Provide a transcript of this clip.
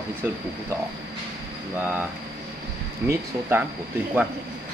Thanh Sơn của Phú Thọ và mít số 8 của Tuyên Quang.